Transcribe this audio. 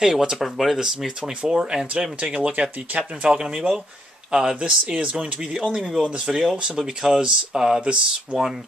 Hey, what's up everybody? This is Meeth24, and today I'm taking a look at the Captain Falcon Amiibo. This is going to be the only amiibo in this video, simply because this one